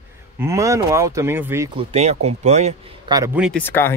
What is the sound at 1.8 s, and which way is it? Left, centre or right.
Speech, right.